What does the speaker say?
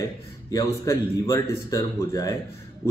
या उसका liver disturb हो जाए।